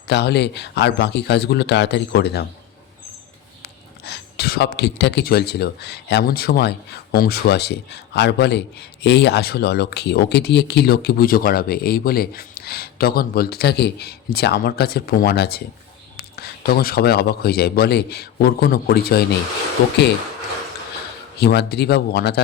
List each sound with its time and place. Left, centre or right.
0.1 s speech: left
3.6 s speech: left
21.3 s speech: left